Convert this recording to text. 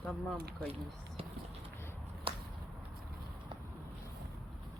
Там мамка їсть.